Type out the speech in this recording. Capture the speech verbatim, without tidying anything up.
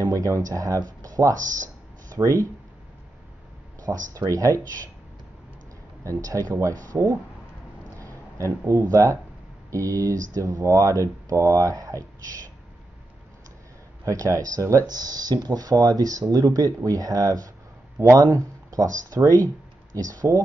We're going to have plus three plus three h and take away four, and all that is divided by h. Okay, so let's simplify this a little bit. We have one plus three is four.